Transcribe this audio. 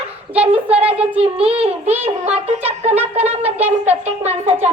ज्यांनी स्वराज्याची नील बीज मातीच्या कणाकणामध्ये आणि प्रत्येक माणसाच्या.